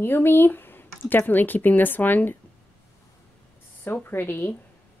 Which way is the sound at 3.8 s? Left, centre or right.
Left.